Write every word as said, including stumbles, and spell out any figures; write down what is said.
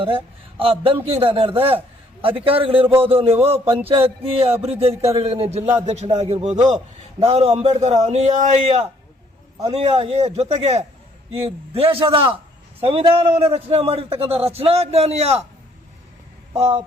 ಆ ಧಮಕಿಗೆ ನಾನು ಹೇಳಿದೆ, ಅಧಿಕಾರಿಗಳಿರ್ಬೋದು, ನೀವು ಪಂಚಾಯತಿ ಅಭಿವೃದ್ಧಿ ಅಧಿಕಾರಿಗಳಿಗೆ, ನೀವು ಜಿಲ್ಲಾಧ್ಯಕ್ಷನಾಗಿರ್ಬೋದು, ನಾನು ಅಂಬೇಡ್ಕರ್ ಅನುಯಾಯಿಯ ಅನುಯಾಯಿ ಜೊತೆಗೆ ಈ ದೇಶದ ಸಂವಿಧಾನವನ್ನು ರಚನೆ ಮಾಡಿರ್ತಕ್ಕಂಥ ರಚನಾಜ್ಞಾನಿಯ ಆ,